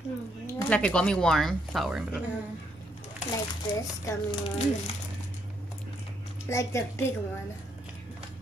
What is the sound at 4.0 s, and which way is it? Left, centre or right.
Speech, centre.